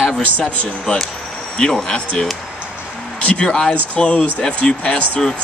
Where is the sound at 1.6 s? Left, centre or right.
Centre.